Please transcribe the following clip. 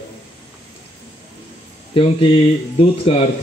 क्योंकि दूत का अर्थ।